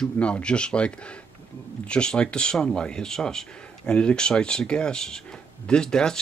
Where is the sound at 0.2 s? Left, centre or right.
Centre.